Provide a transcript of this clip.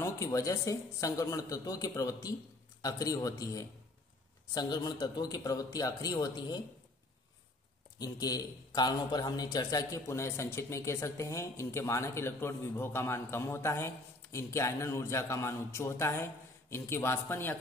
की वजह से संक्रमण तत्वों की प्रवृत्ति अक्रिय होती है। संक्रमण तत्वों की प्रवृत्ति अक्रिय होती है। इनके कारणों पर हमने चर्चा की। पुनः संक्षिप्त में कह सकते हैं, इनके मानक इलेक्ट्रोड विभव का मान कम होता है, इनके आयनन ऊर्जा का मान उच्च होता है, इनकी वाष्पन या।